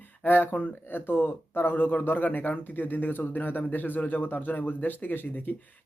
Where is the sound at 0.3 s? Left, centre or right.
Left.